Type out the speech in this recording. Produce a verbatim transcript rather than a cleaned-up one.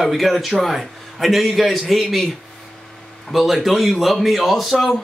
We gotta try. I know you guys hate me, but like, don't you love me also?